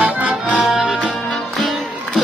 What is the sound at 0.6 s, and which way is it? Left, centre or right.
Music, centre.